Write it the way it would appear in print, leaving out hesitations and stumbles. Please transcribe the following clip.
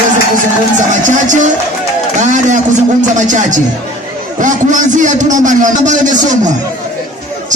Kuzungumza machache. Baada ya kuzungumza machache, kwa kuanzia tunaomba ni ambayo imesomwa.